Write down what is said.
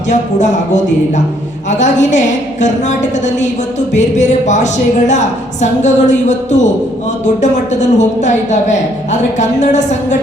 ಕೂಡ ಆಗೋದಿಲ್ಲ. ಹಾಗಾಗಿನೇ ಕರ್ನಾಟಕದಲ್ಲಿ ಇವತ್ತು ಬೇರೆ ಬೇರೆ ಭಾಷೆಗಳ ಸಂಘಗಳು ಇವತ್ತು ದೊಡ್ಡ ಮಟ್ಟದಲ್ಲಿ ಹೋಗ್ತಾ ಇದ್ದಾವೆ. ಆದರೆ ಕನ್ನಡ ಸಂಘಟನೆ.